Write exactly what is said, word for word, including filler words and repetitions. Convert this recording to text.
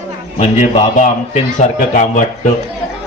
म्हणजे बाबा आमटेंसारखं काम वाटतं.